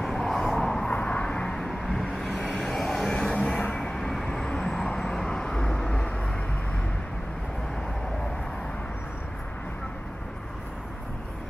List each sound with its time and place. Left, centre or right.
0.0 s vehicle: centre
0.8 s vehicle: left